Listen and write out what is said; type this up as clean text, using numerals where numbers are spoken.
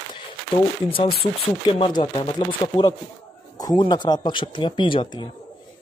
तो इंसान सूख सूख के मर जाता है, मतलब उसका पूरा खून नकारात्मक शक्तियाँ पी जाती हैं।